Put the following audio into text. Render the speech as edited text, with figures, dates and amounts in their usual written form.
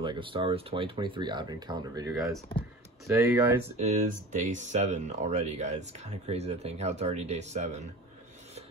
LEGO Star Wars 2023 Advent Calendar video, guys. Today, guys, is day 7 already, guys. It's kind of crazy to think how it's already day 7.